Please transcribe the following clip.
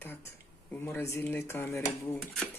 Так, в морозильній камері був.